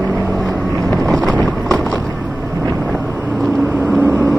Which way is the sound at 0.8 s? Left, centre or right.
Centre.